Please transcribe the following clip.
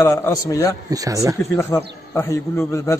رسمية. ان شاء الله. السي فلفل الأخضر راح يقول له بهذا.